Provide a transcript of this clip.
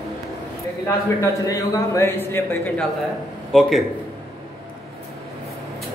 गिलास में टच नहीं होगा, मैं इसलिए पैकेट डालता है। ओके।